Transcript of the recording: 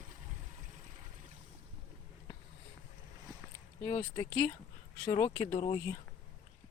І ось такі широкі дороги.